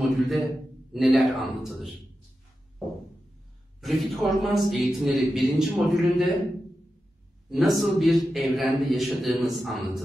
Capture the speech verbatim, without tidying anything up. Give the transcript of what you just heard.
Modülde neler anlatılır? Refik Korkmaz Eğitimleri birinci modülünde nasıl bir evrende yaşadığımız anlatılır.